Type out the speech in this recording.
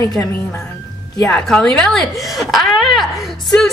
I mean, yeah, call me Melon. Ah! So